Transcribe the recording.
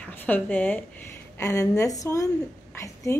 Half of it. And then this one, I think.